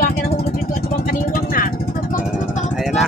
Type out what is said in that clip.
Ayan na.